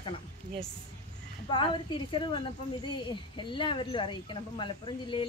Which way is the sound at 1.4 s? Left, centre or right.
Left.